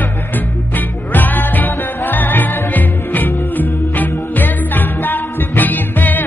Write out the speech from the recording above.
Right on the time, yeah. Yes, I've got to be there.